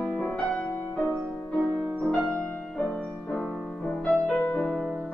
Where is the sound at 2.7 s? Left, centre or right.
Centre.